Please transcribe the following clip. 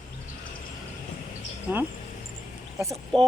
Kasakpo.